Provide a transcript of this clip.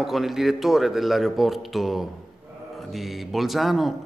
Con il direttore dell'aeroporto di Bolzano,